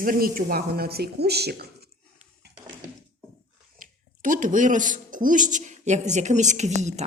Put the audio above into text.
Зверніть увагу на цей кущик. Тут вирос кущ з якимись квітами.